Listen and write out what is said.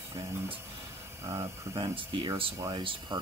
and prevent the aerosolized particles.